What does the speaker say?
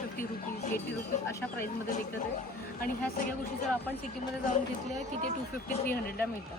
₹50, ₹80 अशा प्राईजमध्ये विकत आहे. आणि ह्या सगळ्या गोष्टी जर आपण सिटीमध्ये जाऊन घेतल्या की ते 250, 300ला मिळतात.